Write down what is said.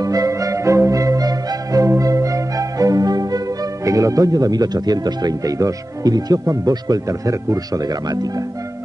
En el otoño de 1832 inició Juan Bosco el tercer curso de gramática.